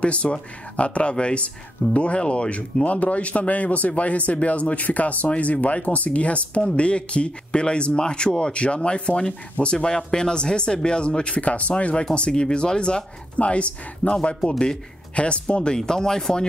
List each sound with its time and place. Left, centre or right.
0.0 s speech: left
11.7 s speech: left
15.1 s speech: left
15.7 s speech: centre